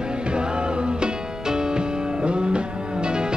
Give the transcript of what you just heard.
Go around.